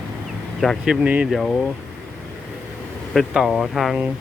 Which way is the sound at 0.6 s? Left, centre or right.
Centre.